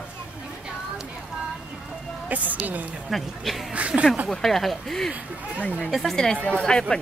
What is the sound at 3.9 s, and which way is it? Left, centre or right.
Speech, centre.